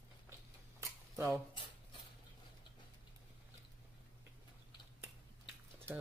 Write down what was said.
So.